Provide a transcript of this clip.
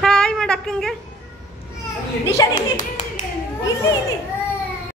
Hi ಮಾಡು ಅಕ್ಕಂಗೆ. ನಿಶಾನ್ ಇಲ್ಲಿ ಇಲ್ಲಿ ಇಲ್ಲಿ.